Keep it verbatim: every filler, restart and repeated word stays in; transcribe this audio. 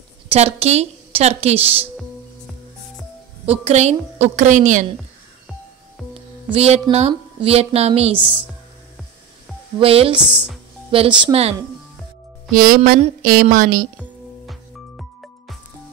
Turkey Turkish, Ukraine Ukrainian, Vietnam Vietnamese, Wales Welshman, Yemen Yemeni.